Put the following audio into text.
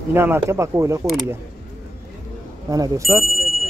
Inomarka боковой lar qo'yilgan. Mana do'stlar.